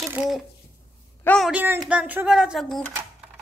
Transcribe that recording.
그럼 우리는 일단 출발하자구.